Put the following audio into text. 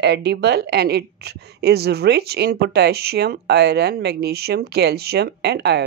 Edible and it is rich in potassium, iron, magnesium, calcium and iodine.